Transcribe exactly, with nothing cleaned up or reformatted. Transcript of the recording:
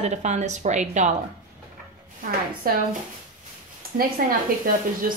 To find this for a dollar. All right, so next thing I picked up is just